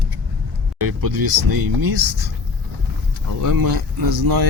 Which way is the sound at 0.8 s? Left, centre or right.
Right.